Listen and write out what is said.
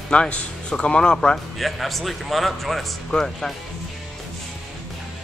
Nice. So come on up, right? Yeah, absolutely. Come on up, join us. Good, thanks.